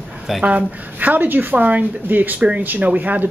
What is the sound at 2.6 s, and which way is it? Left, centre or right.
Speech, right.